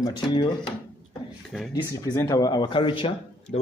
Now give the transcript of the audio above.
Material. Okay. This represents our culture.